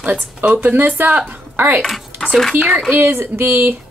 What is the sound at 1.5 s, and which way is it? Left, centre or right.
Speech, right.